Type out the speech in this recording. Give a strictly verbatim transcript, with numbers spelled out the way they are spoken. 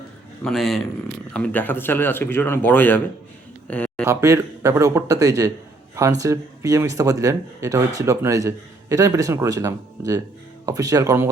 মানে আমি দেখাতে চাইলে আজকে ভিডিওটা অনেক বড় হয়ে যাবে। হাফের ব্যাপারে ওপরটাতে এই যে ফ্রান্সের পিএম ইস্তফা দিলেন, এটা হচ্ছিল আপনার এই যে, এটা আমি প্রেডিকশন করেছিলাম যে অফিসিয়াল কর্ম।